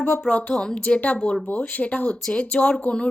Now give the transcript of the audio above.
সর্বপ্রথম যেটা বলবো সেটা হচ্ছে জ্বর কোনো